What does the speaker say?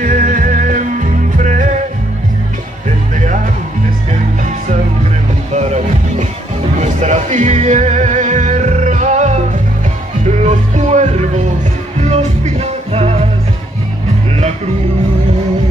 Siempre, desde antes que ensangrentara nuestra tierra, los cuervos, los piratas, la cruz.